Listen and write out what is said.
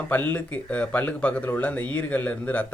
பல்லுக்கு பக்கத்தில் உள்ள அந்த ஈறுகள்ல இருந்து ரத்தம்.